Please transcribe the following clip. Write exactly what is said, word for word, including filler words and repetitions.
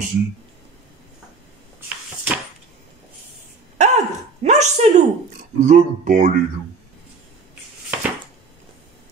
Ogre, mange ce loup. J'aime pas les loups.